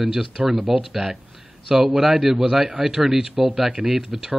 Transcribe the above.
Than just turn the bolts back. So what I did was I turned each bolt back an eighth of a turn.